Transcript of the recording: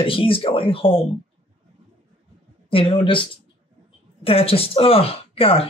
That he's going home. You know, just that, just, oh, God.